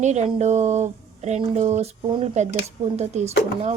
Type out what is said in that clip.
రెండు స్పూన్లు పెద్ద స్పూన్తో తీసుకున్న.